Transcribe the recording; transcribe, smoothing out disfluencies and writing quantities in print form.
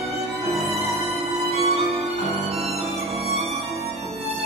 (no speech)